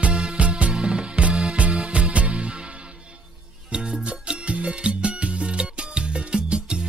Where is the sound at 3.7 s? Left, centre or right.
Right.